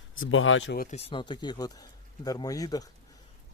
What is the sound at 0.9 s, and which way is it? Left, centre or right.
Speech, left.